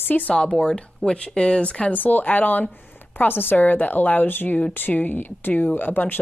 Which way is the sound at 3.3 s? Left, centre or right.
Left.